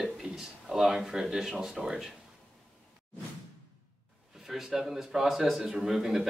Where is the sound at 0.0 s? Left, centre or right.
Centre.